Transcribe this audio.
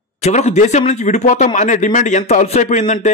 చివరకు దేశం నుంచి విడిపోతాం అనే డిమాండ్ ఎంత అలుసైపోయిందంటే.